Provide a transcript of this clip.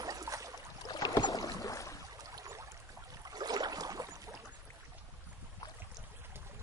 (no speech)